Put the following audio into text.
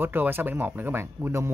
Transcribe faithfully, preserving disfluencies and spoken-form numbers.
Quadro ba sáu bảy một này các bạn, Windows.